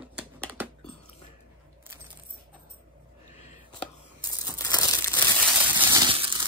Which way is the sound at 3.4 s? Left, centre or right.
Left.